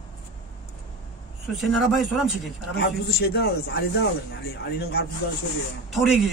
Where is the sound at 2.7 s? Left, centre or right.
Left.